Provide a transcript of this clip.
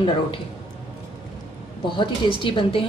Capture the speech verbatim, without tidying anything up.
नरोठे बहुत ही टेस्टी बनते हैं।